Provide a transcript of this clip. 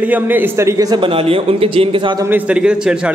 ही हमने इस तरीके से बना लिए, उनके जीन के साथ हमने इस तरीके से छेड़छाड़।